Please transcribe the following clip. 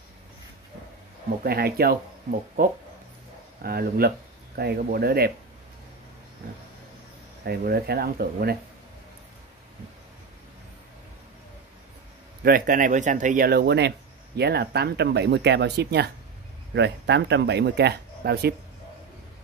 Một cây Hải Châu, một cốt lùng lực, cây có bộ đế đẹp. Cây bộ đế khá là ấn tượng của anh em. Rồi cây này bên xanh thì giao lưu của anh em giá là 870k bao ship nha. Rồi 870k bao ship.